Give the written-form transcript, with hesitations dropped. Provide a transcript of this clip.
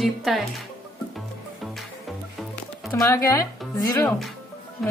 जीतता है। तुम्हारा क्या है? 0।